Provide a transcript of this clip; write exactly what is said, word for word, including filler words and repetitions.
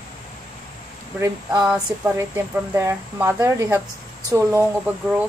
Uh, separate them from their mother. They have too long of a growth.